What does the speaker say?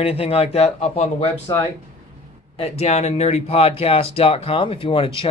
Anything like that up on the website at downandnerdypodcast.com if you want to check